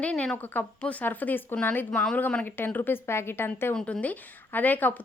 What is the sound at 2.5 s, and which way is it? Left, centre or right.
Speech, left.